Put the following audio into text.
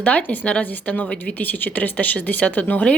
Здатність наразі становить 2361 гривню.